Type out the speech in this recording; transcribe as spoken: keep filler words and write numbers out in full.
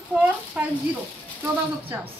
Four five zero, चौदह सौ पचास।